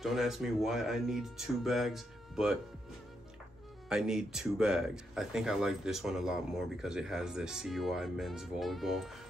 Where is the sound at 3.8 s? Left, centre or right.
Centre.